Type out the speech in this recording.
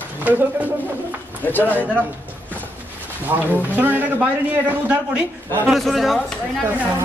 চলুন এটাকে বাইরে নিয়ে এটাকে উদ্ধার করি। সরে সরে যাও।